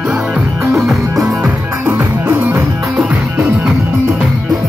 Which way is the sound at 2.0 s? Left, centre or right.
Right.